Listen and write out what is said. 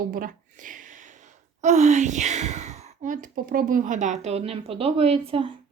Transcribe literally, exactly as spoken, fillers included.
Стовбура. Ай, от попробуй вгадати. Одним подобається.